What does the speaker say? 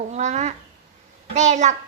งแล้วนะ แต่หลัก